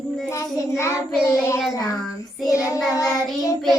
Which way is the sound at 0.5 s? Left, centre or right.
Left.